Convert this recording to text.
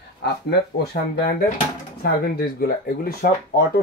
আপনার ওশান ব্র্যান্ডের সার্ভিং ডিশগুলো, এগুলি সব অটো।